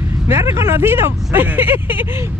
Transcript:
¿Me has reconocido? Sí.